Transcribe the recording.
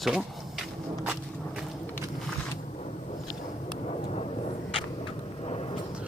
So.